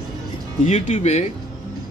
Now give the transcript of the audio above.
ইউটিউবে।